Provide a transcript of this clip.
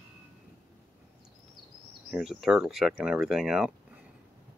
Here's a turtle checking everything out.